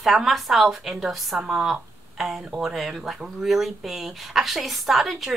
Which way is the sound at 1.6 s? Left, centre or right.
Centre.